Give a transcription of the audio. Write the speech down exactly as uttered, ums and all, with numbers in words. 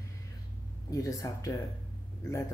You just have to let